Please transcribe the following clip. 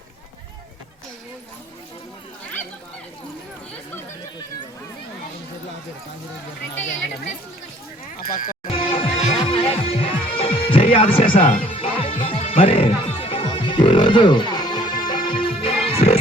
జై ఆదిశేష. మరి ఈరోజు శ్రీ